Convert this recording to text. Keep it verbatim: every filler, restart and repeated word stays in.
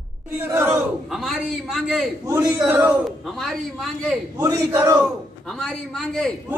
करो। हमारी मांगे पूरी करो। हमारी मांगे पूरी करो। हमारी मांगे।